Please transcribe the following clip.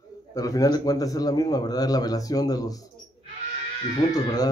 Pero al final de cuentas es la misma, ¿verdad? Es la velación de los difuntos, ¿verdad?